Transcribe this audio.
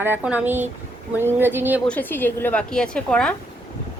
আর এখন আমি ইংরেজি নিয়ে বসেছি, যেগুলো বাকি আছে পড়া।